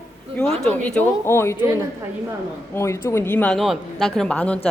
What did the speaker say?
요쪽, 이쪽, 이쪽은 얘는 다 2만 원. 이쪽은 2만 원. 나 그럼 10,000원짜리.